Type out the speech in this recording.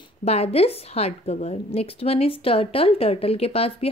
Buy this hard cover. Next one is turtle. Turtle के पास भी।